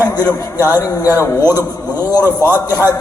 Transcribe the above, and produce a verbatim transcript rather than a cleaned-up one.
എങ്കിലും ഞാനിങ്ങനെ ഓതും. നൂറ് ഫാത്തിഹ.